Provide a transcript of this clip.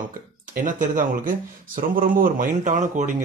நமக்கு என்ன தெரியுதா உங்களுக்கு? ஸோ ரொம்ப ரொம்ப ஒரு மைன்யூட்டான கோடிங்.